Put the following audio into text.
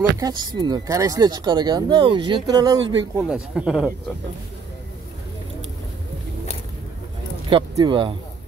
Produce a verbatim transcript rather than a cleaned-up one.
Ular качественный, koreyslar chiqar ekanda, u Jentralar o'zbek qo'llash. Captiva.